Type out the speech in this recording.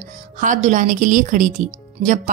हाथ धुलाने के लिए खड़ी थी। जब।